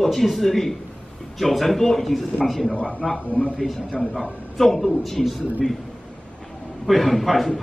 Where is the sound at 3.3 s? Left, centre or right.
Left.